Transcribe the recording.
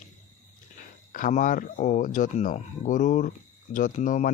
খামার ও যত্ন। গরুর যত্ন মানে।